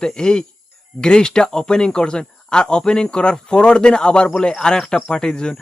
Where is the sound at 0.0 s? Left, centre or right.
Centre.